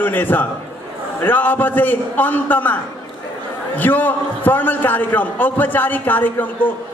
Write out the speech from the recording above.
हुनेछ। र अब चाहिँ अन्तमा यो फर्मल कार्यक्रम, औपचारिक कार्यक्रमको।